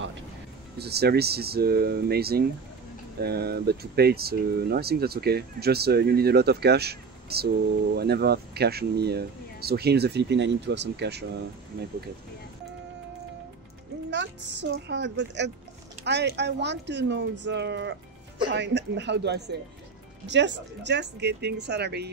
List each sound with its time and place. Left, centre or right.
0.7 s speech: right
14.1 s speech: right